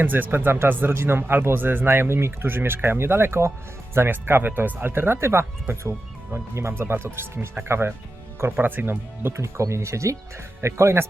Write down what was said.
Spędzam czas z rodziną albo ze znajomymi, którzy mieszkają niedaleko. Zamiast kawy to jest alternatywa. W końcu no, nie mam za bardzo też z kim iść na kawę korporacyjną, bo tu nikt koło mnie nie siedzi. Kolejna